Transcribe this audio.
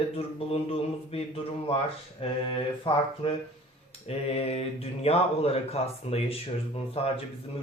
Bulunduğumuz bir durum var. Farklı dünya olarak aslında yaşıyoruz bunu. Sadece bizim